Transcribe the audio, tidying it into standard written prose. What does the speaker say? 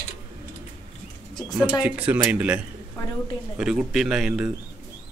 Chicks ഉണ്ടായിട്ടുണ്ടല്ലേ? ഒരു കുട്ടി ഉണ്ടായിട്ടുണ്ട്.